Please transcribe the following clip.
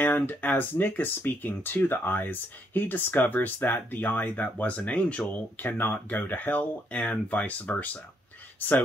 And as Nick is speaking to the eyes, he discovers that the eye that was an angel cannot go to hell and vice versa. So